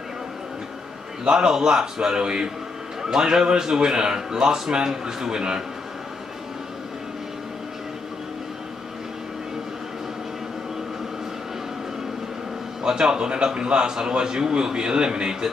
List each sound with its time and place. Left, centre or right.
1.2 s a man's voice: right
12.8 s a man's voice: right